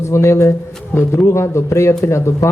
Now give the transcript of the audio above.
Дзвонили до друга, до приятеля, до